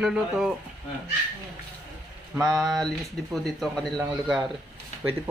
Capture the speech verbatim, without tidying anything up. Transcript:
Luluto. Malinis din po dito ang kanilang lugar. Pwede po.